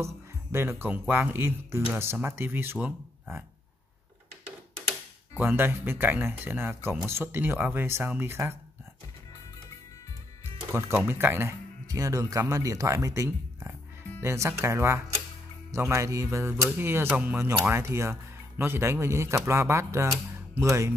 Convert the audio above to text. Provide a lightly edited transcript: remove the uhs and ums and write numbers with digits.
Đây là cổng quang in từ Smart TV xuống. Đấy. Còn đây bên cạnh này sẽ là cổng xuất tín hiệu AV sang âm ly khác. Đấy. Còn cổng bên cạnh này chính là đường cắm điện thoại, máy tính. Đấy. Đây là jack cài loa. Dòng này thì với cái dòng nhỏ này thì nó chỉ đánh với những cái cặp loa bass 10.